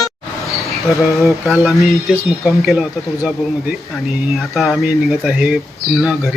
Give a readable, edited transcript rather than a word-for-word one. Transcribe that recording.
तर काल आम्ही इथेच मुक्काम केला होता तुळजापूरमध्ये आणि आता आम्ही निघत आहे पुन्हा घरी.